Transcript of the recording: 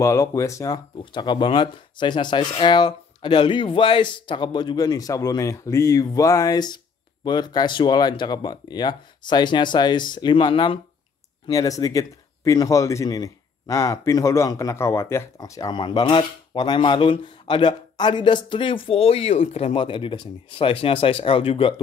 Balok waistnya tuh cakep banget. Size-nya size L. Ada Levi's, cakep banget juga nih sablonnya. Levi's berkasualan, cakep banget ya. Size-nya size 56. Ini ada sedikit pinhole di sini nih. Nah, pinhole doang kena kawat ya, masih aman banget. Warnanya marun. Ada Adidas Trefoil, keren banget nih Adidas ini. Size-nya size L juga tuh.